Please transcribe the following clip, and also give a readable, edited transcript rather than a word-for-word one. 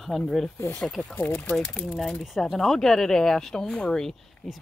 100. It feels like a cold break being 97. I'll get it, Ash. Don't worry. He's